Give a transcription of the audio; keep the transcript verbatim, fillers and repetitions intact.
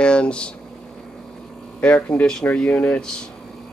Air conditioner units.